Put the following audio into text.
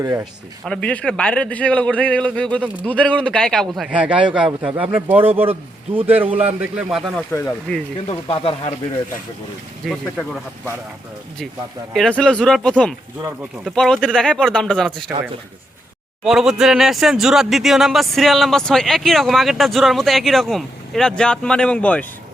করে আসছি। আমরা বিশেষ করে বাইরের দেশে এগুলো করে থাকি, এগুলো দুধের গরু কিন্তু গায়ে কাবু থাকে। হ্যাঁ, গায়ে কাবু থাকবে। আপনার বড় বড় দুধের উলান দেখলে মাথা নষ্ট হয়ে যাবে, কিন্তু পাতার হাড় বের হয়ে থাকবে গরুর। প্রত্যেকটা গরুর হাত পাতার। এটা ছিল জোড়ার প্রথম। জোড়ার প্রথম। তো পরবর্তীতে দেখাই, পরে দামটা জানার চেষ্টা করি। আচ্ছা, ঠিক আছে। পরবর্তীতে নিয়ে আসছেন জোড়ার দ্বিতীয় number, serial number 6, একই রকম আগেরটা জোড়ার মতো একই রকম। এটা জাত মান এবং বয়স।